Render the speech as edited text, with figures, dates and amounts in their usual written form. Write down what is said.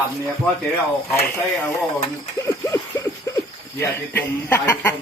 เนี่ยพอจะได้เอาเขาใส่เอา เกียร์ที่ต้มไข่ต้ม